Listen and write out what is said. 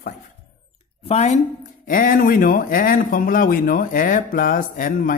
5. Fine. N we know, n formula we know, a plus n.